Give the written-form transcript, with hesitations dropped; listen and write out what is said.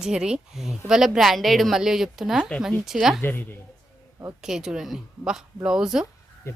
జరీ ఇవాళ బ్రాండెడ్, మళ్ళీ చెప్తున్నా మంచిగా. जरी रहेगी। ఓకే, చూడండి బా బ్లౌజ్. ये।